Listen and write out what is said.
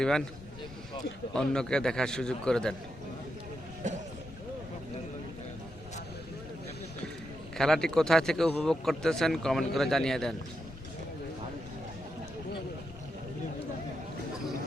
দিবেন, অন্যকে দেখার সুযোগ করে দেন। খেলাটি কোথায় থেকে উপভোগ করতেছেন কমেন্ট করে জানিয়ে দেন।